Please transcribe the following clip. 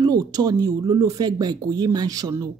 Lóòótọ́ ni ò ló fẹ́ gba Ìkòyí Mansion o.